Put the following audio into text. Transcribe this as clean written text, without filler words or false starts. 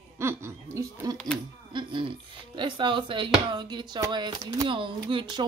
Mm-mm. Mm-mm. Mm-mm. That soul said, you don't get your ass, you don't get your